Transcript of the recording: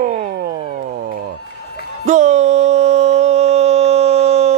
Gol!